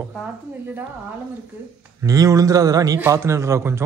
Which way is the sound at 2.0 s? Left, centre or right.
Centre.